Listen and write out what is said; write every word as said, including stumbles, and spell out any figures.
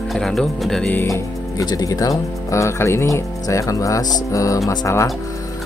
Firando dari Gadget Digital. Uh, kali ini saya akan bahas uh, masalah.